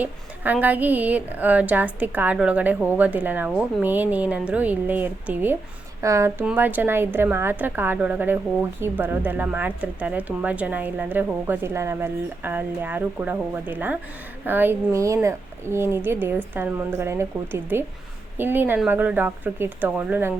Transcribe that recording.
ಹಾಗಾಗಿ ಜಾಸ್ತಿ ಕಾಡೊಳಗಡೆ ಹೋಗೋದಿಲ್ಲ ನಾವು. ಮೇನ್ ಏನಂದರೂ ಇಲ್ಲೇ ಇರ್ತೀವಿ. ತುಂಬ ಜನ ಇದ್ದರೆ ಮಾತ್ರ ಕಾಡೊಳಗಡೆ ಹೋಗಿ ಬರೋದೆಲ್ಲ ಮಾಡ್ತಿರ್ತಾರೆ. ತುಂಬ ಜನ ಇಲ್ಲಾಂದರೆ ಹೋಗೋದಿಲ್ಲ ನಾವೆಲ್ಲ, ಅಲ್ಲಿ ಯಾರೂ ಕೂಡ ಹೋಗೋದಿಲ್ಲ. ಇದು ಮೇನ್ ಏನಿದೆಯೋ ದೇವಸ್ಥಾನದ ಮುಂದ್ಗಡೆನೇ ಕೂತಿದ್ವಿ. ಇಲ್ಲಿ ನನ್ನ ಮಗಳು ಡಾಕ್ಟ್ರು ಕಿಟ್ ತೊಗೊಂಡ್ಳು. ನಂಗೆ.